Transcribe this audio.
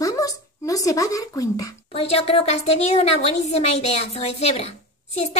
Vamos, no se va a dar cuenta. Pues yo creo que has tenido una buenísima idea, Zoe Zebra. Si está